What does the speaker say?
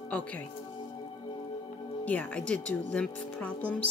Okay. Yeah, I did do lymph problems.